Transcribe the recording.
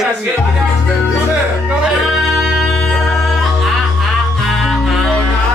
Go ahead.